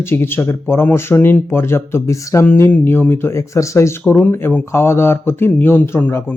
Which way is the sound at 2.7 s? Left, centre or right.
Left.